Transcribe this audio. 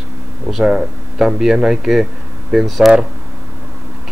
O sea, también hay que pensar.